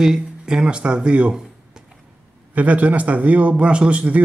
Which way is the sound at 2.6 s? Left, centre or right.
Right.